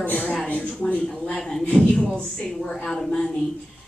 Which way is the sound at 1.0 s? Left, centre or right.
Centre.